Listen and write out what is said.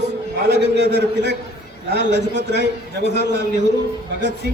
Balagangadhara Tilak, Lal Lajpat Rai, Jawaharlal Nehru, Bhagat Singh.